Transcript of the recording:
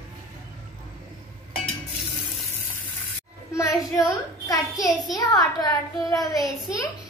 Mushroom cut చేసి hot వాటర్లో వేసి.